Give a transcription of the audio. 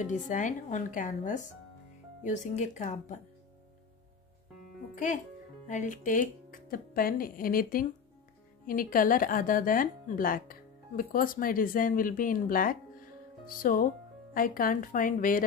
Design on canvas using a carbon. Okay, I'll take the pen, anything, any color other than black, because my design will be in black, so I can't find where.